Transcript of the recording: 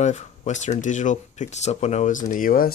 Western Digital, picked this up when I was in the US.